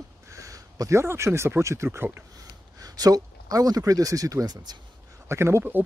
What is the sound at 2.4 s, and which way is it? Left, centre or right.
Speech, right.